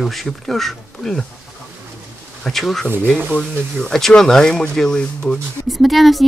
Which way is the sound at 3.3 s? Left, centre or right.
Centre.